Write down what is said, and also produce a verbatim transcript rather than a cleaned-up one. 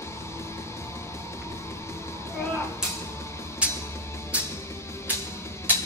(no speech)